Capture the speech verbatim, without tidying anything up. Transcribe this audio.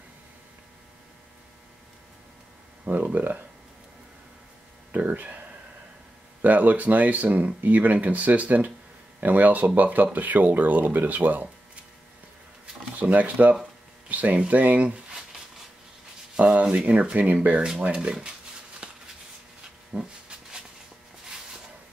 A little bit of dirt. That looks nice and even and consistent, and we also buffed up the shoulder a little bit as well. So next up, same thing on the inner pinion bearing landing.